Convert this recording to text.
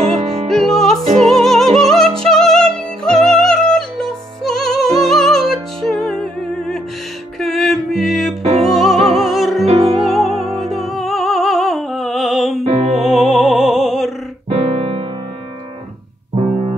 La sua voce ancora, la sua voce che mi parlò d'amor.